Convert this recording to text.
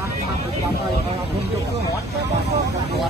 បានហើយអត់ខ្ញុំយកគាត់។